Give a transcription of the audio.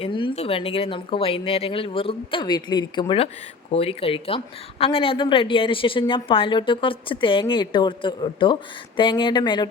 എന്ത് വേണമെങ്കിലും നമുക്ക് വൈകുന്നേരങ്ങളിൽ വെറുതെ വീട്ടിലിരിക്കുമ്പോഴും കോരി കഴിക്കാം. അങ്ങനെ അതും റെഡിയായതിനു ശേഷം ഞാൻ പാലിലോട്ട് കുറച്ച് തേങ്ങ ഇട്ട് കൊടുത്തു. തേങ്ങയുടെ മേലോട്ട്.